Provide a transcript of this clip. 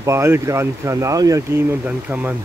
Bal Gran Canaria gehen und dann kann man